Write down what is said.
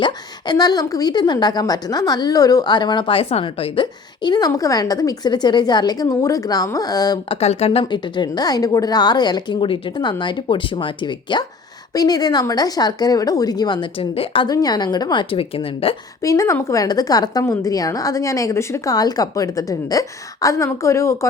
എന്നാലും നമുക്ക് വീട്ടിൽ നിന്ന് ഉണ്ടാക്കാൻ പറ്റുന്ന നല്ലൊരു അരവണ പായസമാണ് കേട്ടോ ഇത്. ഇനി നമുക്ക് വേണ്ടത് മിക്സിയുടെ ചെറിയ ജാറിലേക്ക് 100 ഗ്രാം കൽക്കണ്ടം ഇട്ടിട്ടുണ്ട്. അതിന്റെ കൂടെ ഒരു 6 ഏലക്കയും കൂടി ഇട്ടിട്ട് നന്നായിട്ട് പൊടിച്ച് മാറ്റി വെക്കുക. പിന്നെ ഇത് നമ്മുടെ ശർക്കര ഇവിടെ ഉരുകി വന്നിട്ടുണ്ട്. അതും ഞാൻ അങ്ങോട്ട് മാറ്റി വെക്കുന്നുണ്ട്. പിന്നെ നമുക്ക് വേണ്ടത് കറുത്ത മുന്തിരിയാണ്. അത് ഞാൻ ഏകദേശം ഒരു 1/4 കപ്പ് എടുത്തിട്ടുണ്ട്. അത് നമുക്കൊരു